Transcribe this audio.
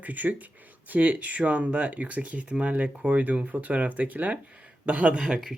Küçük ki şu anda yüksek ihtimalle koyduğum fotoğraftakiler daha daha küçük.